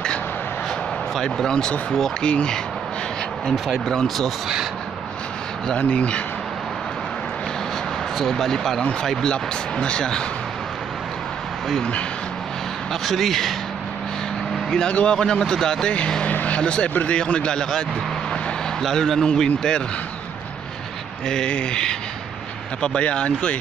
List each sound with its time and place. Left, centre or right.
1.2 s speech: centre
3.7 s speech: centre
5.8 s speech: left
8.2 s a man's voice: centre
9.3 s speech: centre
13.0 s a man's voice: centre
14.7 s speech: centre
16.3 s vehicle: left
17.1 s speech: left
18.3 s a sound: centre
19.2 s speech: centre
21.5 s speech: centre